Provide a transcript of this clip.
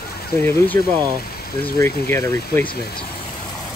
So when you lose your ball, this is where you can get a replacement.